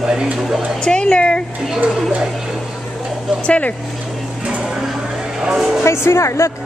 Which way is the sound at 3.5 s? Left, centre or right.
Left.